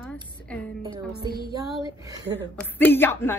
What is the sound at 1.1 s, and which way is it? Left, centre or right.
Music, right.